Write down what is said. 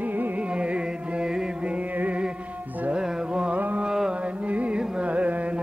Dibi zevali.